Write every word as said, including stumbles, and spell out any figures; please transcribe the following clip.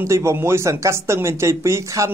ទីប្រាំមួយ សង្កាត់ស្ទឹងមានជ័យពីរ ខណ្ឌ